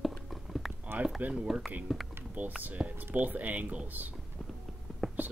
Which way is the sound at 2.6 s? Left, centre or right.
Right.